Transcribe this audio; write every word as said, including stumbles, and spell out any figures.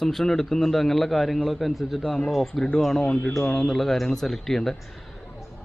Consumption എടുക്കുന്നുണ്ട്, അങ്ങനെയുള്ള കാര്യങ്ങളൊക്കെ അനുസരിച്ചിട്ട് നമ്മൾ ഓഫ് ഗ്രിഡ് വേണോ ഓൺ ഗ്രിഡ് വേണോ എന്നുള്ള കാര്യങ്ങൾ സെലക്ട് ചെയ്യേണ്ടത്.